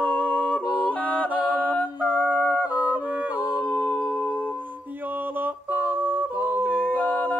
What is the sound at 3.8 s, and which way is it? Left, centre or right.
Music, left.